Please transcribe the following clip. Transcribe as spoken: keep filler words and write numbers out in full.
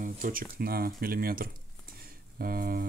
точек на миллиметр.